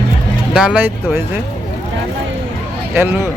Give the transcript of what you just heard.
ডালাই তো এই যে এলো।